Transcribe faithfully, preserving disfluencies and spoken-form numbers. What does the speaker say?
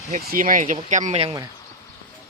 เฮ็ดสีไหมจะโปรแกรมมายังมัน